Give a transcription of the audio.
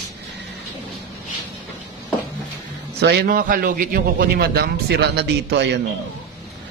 So, ayan mga kalugit, yung kuko ni Madam, sira na dito. Ayan o.